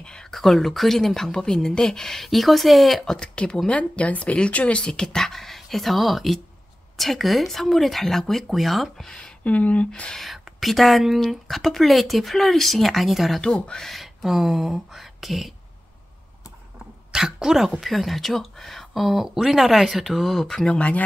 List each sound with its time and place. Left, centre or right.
0.0 s whispering: centre
0.3 s a woman's voice: centre
3.2 s speech: left
5.0 s speech: centre
9.0 s speech: left
9.4 s speech: left
10.1 s speech: centre
13.4 s speech: left
13.8 s speech: centre
17.1 s speech: centre
17.8 s speech: centre
20.7 s speech: left